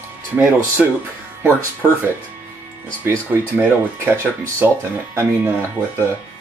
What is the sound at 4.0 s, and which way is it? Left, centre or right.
Speech, right.